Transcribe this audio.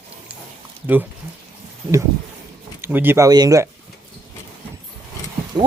ดู ดู ดูหยิบเอาเองด้วย